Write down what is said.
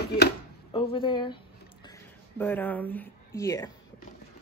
Get over there. But yeah.